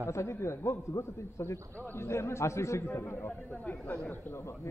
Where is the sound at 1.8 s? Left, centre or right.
Left.